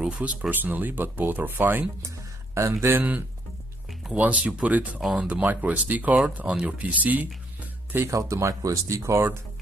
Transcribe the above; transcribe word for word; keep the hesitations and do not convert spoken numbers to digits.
Rufus personally, but both are fine. And then once you put it on the micro S D card on your P C, take out the micro S D card.